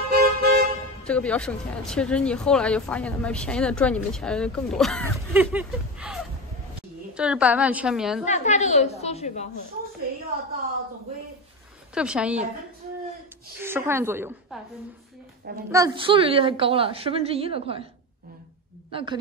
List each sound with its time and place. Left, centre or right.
0.1 s vehicle: right
1.0 s speech: centre
8.3 s a woman's voice: centre
11.9 s speech: centre
13.6 s a woman's voice: centre
15.7 s a woman's voice: centre
18.9 s a man's voice: centre